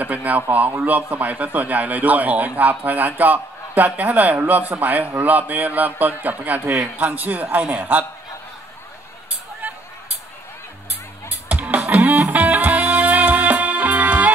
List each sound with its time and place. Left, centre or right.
0.0 s a man's voice: right
11.5 s music: right